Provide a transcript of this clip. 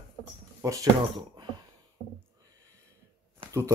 Patrzcie na to. Tutaj.